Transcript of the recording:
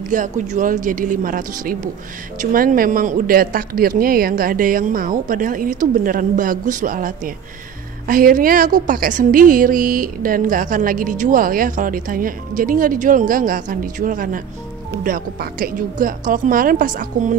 Aku jual jadi 500.000. Cuman memang udah takdirnya ya, nggak ada yang mau. Padahal ini tuh beneran bagus loh alatnya. Akhirnya aku pakai sendiri dan nggak akan lagi dijual ya. Kalau ditanya jadi nggak dijual, nggak akan dijual karena udah aku pakai juga. Kalau kemarin pas aku